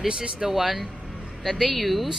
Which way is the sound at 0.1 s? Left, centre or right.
Right.